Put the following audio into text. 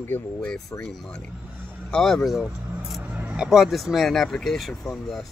Give away free money. However, though, I brought this man an application from the